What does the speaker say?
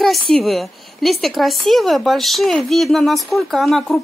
Красивые. Листья красивые, большие. Видно, насколько она крупная.